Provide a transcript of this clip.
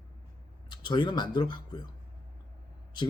저희는 만들어 봤고요. 지금.